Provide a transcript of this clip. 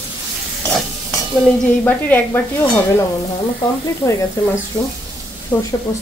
মানে যে এই বাটির এক বাটিও হবে না মনে হয়, আমার কমপ্লিট হয়ে গেছে মাশরুম সর্ষে পোস্ত।